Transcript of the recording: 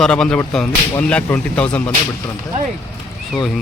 ಸಾವಿರ ಬಂದರೆ ಬಿಡ್ತಾರಂತೆ. 1,20,000 ಬಂದರೆ ಬಿಡ್ತಾರಂತೆ. ಸೊ ಹಿಂಗೆ.